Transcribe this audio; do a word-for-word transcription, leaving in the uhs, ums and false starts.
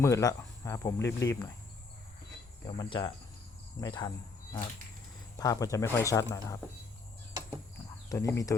มืดแล้วนะครับผมรีบๆหน่อย เดี๋ยวมันจะ ไม่ทันนะครับ ภาพก็จะไม่ค่อยชัดหน่อยนะครับ ตัวนี้มีตัว